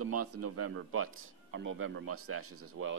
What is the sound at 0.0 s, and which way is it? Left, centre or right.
Speech, right.